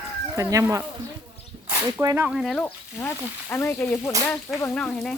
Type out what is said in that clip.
เพิ่นยังบ่ ไปกล้วยน้องให้แหน่ลูกเอาไว้พุ่นอันนี้ก็อยู่พุ่นเด้อไปเบิ่งน้องให้แหน่